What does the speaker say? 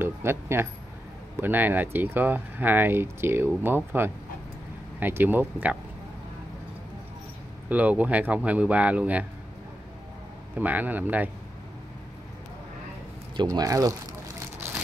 Được ít nha. Bữa nay là chỉ có 2,1 triệu thôi, 2,1 triệu một cặp. Cái lô của 2023 luôn nha. Cái mã nó nằm đây, trùng mã luôn.